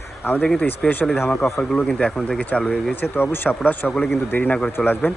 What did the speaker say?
আমাদের কিন্তু স্পেশালি ধামাকা অফারগুলো কিন্তু এখন থেকে চালু হয়ে গেছে। তো অবশ্যই আপনারা সকলে কিন্তু দেরি না করে চলে আসবেন।